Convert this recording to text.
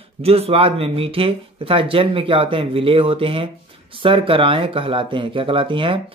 जो स्वाद में मीठे तथा जल में क्या होते हैं? विलेय होते हैं, शर्कराएं कहलाते हैं। क्या कहलाती हैं?